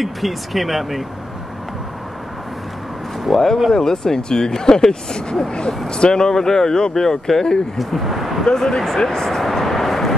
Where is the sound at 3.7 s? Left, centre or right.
Centre.